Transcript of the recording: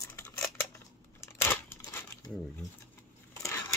There we go.